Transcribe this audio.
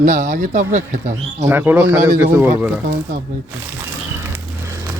না, আগে তো আমরা খেতাম। এখনো খেলেও কিছু বলবে না। তখন তো আমরা খেতাম।